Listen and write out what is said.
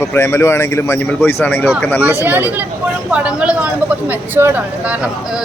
ഇപ്പോൾ പ്രേമലു ആണെങ്കിലും മഞ്ഞുമ്മൽ ബോയ്സ് ആണെങ്കിലും ഒക്കെ നല്ല സിനിമകൾ. മലയാളികൾ എപ്പോഴും പടങ്ങൾ കാണുമ്പോൾ കുറച്ച് മെച്ചുവേർഡ് ആണ്. കാരണം